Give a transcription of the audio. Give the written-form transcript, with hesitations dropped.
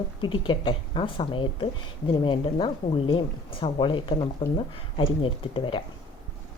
പിടിക്കട്ടെ. ആ സമയത്ത് ഇതിന് വേണ്ടുന്ന ഉള്ളിയും സവോളയൊക്കെ നമുക്കൊന്ന് അരിഞ്ഞെടുത്തിട്ട് വരാം.